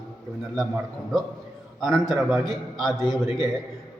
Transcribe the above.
ಇವನ್ನೆಲ್ಲ ಮಾಡಿಕೊಂಡು ಅನಂತರವಾಗಿ ಆ ದೇವರಿಗೆ.